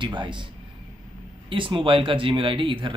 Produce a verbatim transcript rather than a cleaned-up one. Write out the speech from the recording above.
Device. इस mobile का Gmail ID इधर।